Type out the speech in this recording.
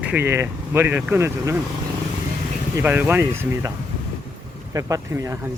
트에 머리를 끊어주는 이발관이 있습니다. 100바트면 한